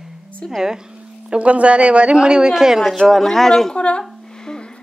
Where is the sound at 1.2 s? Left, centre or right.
Right.